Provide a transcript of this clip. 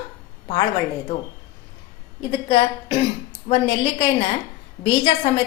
ಭಾಳ ಒಳ್ಳೆಯದು. ಇದಕ್ಕೆ ಒಂದು ನೆಲ್ಲಿಕಾಯಿನ ಬೀಜ ಸಮೇತ.